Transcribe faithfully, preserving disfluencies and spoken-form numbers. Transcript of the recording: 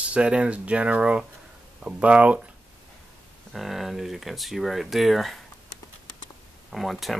Settings, general, about, and as you can see right there, I'm on ten.